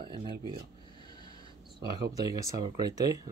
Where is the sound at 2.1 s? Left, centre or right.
Centre.